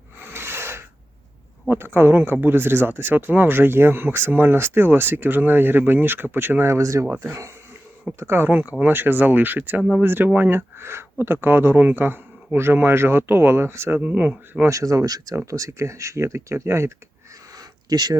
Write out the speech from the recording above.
От така гронка буде зрізатися. От вона вже є максимально стигла, оскільки вже навіть гребеніжка починає визрівати. От така гронка, вона ще залишиться на визрівання. От така от гронка вже майже готова, але все, ну, вона ще залишиться. От оскільки ще є такі от ягідки, які ще